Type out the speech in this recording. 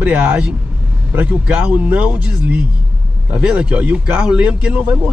Embreagem para que o carro não desligue. Tá vendo aqui, ó? E o carro, lembra que ele não vai morrer.